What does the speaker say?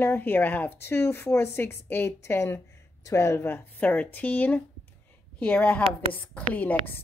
Here I have 2, 4, 6, 8, 10, 12, 13. Here I have this Kleenex.